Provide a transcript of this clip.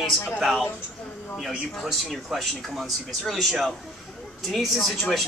About, you know, you posting your question to come on the CBS Early Show. Denise's situation.